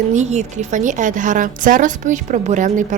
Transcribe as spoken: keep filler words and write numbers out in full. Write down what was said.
Ні Гіткліфа, ні Едгара. Це розповідь про буремний.